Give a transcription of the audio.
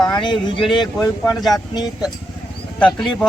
પાણી, વીજળી, કોઈ પણ જાતની તકલીફ.